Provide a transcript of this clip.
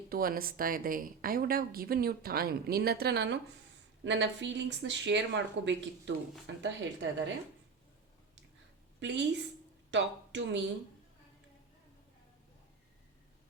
ಅನ್ನಿಸ್ತಾ ಇದೆ. I would have given you time. ನಿನ್ನ ಹತ್ರ ನಾನು ನನ್ನ ಫೀಲಿಂಗ್ಸ್ನ ಶೇರ್ ಮಾಡ್ಕೋಬೇಕಿತ್ತು ಅಂತ ಹೇಳ್ತಾ ಇದ್ದಾರೆ. Please talk to me.